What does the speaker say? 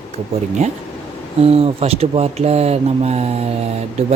போகிறீங்க. ஃபஸ்ட்டு பார்ட்டில் நம்ம துபாய்.